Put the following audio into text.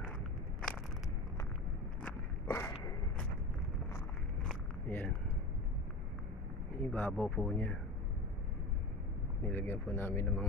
Ayan. Ibabaw po niya. Nilagyan po namin ng mga